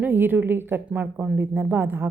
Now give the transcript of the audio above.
ಈರುಳ್ಳಿ ಕಟ್ ಮಾಡ್ಕೊಂಡಿದ್ನಲ್ವ, ಅದು.